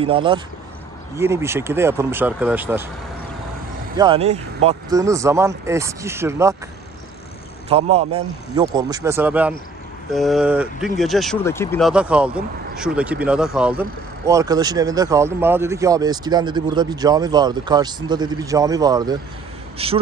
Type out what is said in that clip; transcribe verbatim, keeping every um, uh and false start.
Binalar yeni bir şekilde yapılmış arkadaşlar. Yani baktığınız zaman eski Şırnak tamamen yok olmuş. Mesela ben e, dün gece şuradaki binada kaldım. Şuradaki binada kaldım. O arkadaşın evinde kaldım. Bana dedi ki abi eskiden dedi burada bir cami vardı. Karşısında dedi bir cami vardı. Şurada